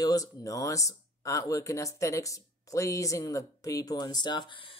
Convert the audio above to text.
Nice artwork and aesthetics, pleasing the people and stuff.